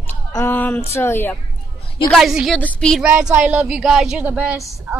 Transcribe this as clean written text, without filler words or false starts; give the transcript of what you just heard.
So yeah. You guys, you're the Speed Rats. I love you guys. You're the best.